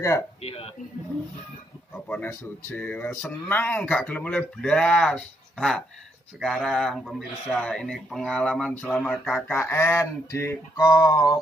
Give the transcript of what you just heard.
Gak? Iya. Apa suci seneng gak gelem mulih blas. Nah, sekarang pemirsa, ini pengalaman selama KKN di.